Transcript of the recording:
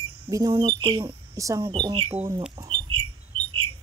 Binunot ko yung isang buong puno.